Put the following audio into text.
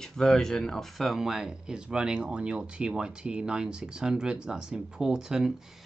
Version of firmware is running on your TYT 9600, that's important.